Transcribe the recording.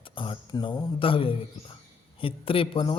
8, 9, 10व्या वीकला हे 53.